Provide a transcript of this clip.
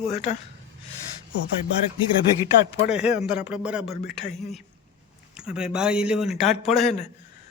હેઠા. ઓ ભાઈ, બાર નીકળે ભેગી ટાટ પડે છે, અંદર આપણે બરાબર બેઠા છીએ. ભાઈ, 12 11ની ટાટ પડે છે ને.